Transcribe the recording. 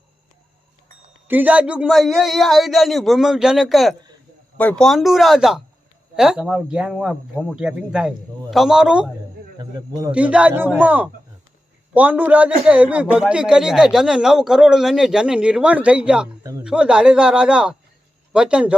ત્રીજા યુગમાં એ અયોધ્યાની ભૂમિ જેને કે ભાઈ પાંડુ રાજા, હે? તમારું જ્ઞાન હું ફોર્મ ટેપિંગ થાય છે. તમારું ત્રીજા યુગમાં પાંડુ રાજા કે એવી ભક્તિ કરી કે જેને 9 કરોડ લઈને જેને નિર્માણ થઈ ગયા. શું ધારેતા રાજા વચન.